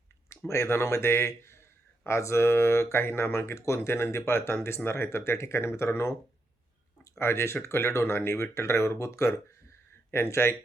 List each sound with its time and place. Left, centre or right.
0.3 s speech: left
10.1 s speech: left